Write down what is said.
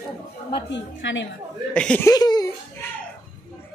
माथि खानेमा।